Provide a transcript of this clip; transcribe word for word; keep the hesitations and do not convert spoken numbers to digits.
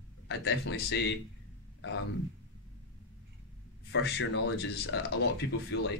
I definitely say um, first year knowledge is, a, a lot of people feel like.